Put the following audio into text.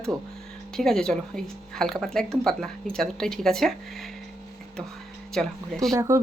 তো ঠিক আছে, চলো, এই হালকা পাতলা, একদম পাতলা এই চাদরটাই ঠিক আছে। তো চলো ঘুরে তো দেখো।